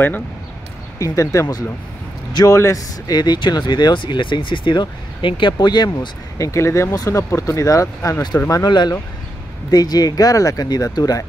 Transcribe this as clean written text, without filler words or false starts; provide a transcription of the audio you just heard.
Bueno, intentémoslo. Yo les he dicho en los videos y les he insistido en que apoyemos, en que le demos una oportunidad a nuestro hermano Lalo de llegar a la candidatura.